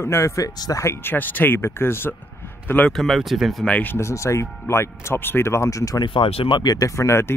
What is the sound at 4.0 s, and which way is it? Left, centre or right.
Speech, left.